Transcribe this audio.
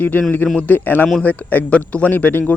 টি-20 লিগের মধ্যে এনামুল হক একবার তুফানি ব্যাটিং।